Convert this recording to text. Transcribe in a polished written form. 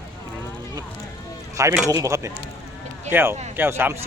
ขายเป็นถุงบ่ครับนี่ แก้ว แก้ว